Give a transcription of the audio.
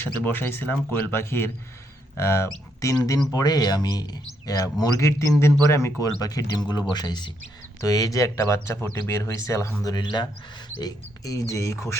সাথে বসাইছিলাম। কোয়েল পাখির 3 দিন পরে আমি মুরগির 3 দিন পরে আমি কোয়েল পাখির ডিমগুলো বসাইছি। তো এই যে একটা বাচ্চা ফুটে বের হয়েছে আলহামদুলিল্লাহ। এই যে এই খোসা।